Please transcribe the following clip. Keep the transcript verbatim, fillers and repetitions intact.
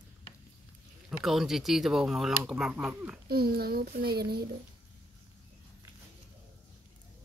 កូនជីជីដំបងឡងកំបមក អឺឡើងភ្នែកនេះដូច។